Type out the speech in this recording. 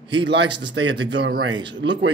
He likes to stay at the gun range. Look where